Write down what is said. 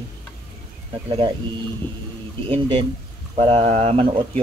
Na talaga i-diin din para manuot.